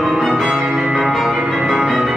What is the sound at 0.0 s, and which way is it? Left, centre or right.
Music, centre.